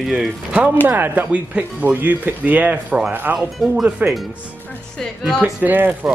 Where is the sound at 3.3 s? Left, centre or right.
Centre.